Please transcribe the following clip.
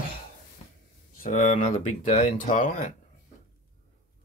So another big day in Thailand.